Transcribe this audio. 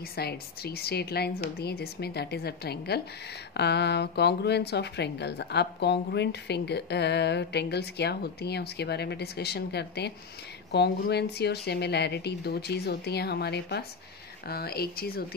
Sides, three straight lines होती हैं जिसमें that is a triangle. Congruence of triangles, अब कॉन्ग्रुएंट ट्रायंगल्स क्या होती हैं उसके बारे में डिस्कशन करते हैं। कॉन्ग्रुएंसी और सिमिलैरिटी दो चीज़ होती हैं हमारे पास। एक चीज़ होती